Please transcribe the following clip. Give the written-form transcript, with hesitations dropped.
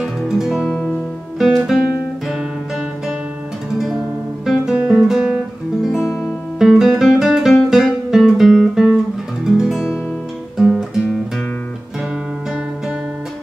(no speech)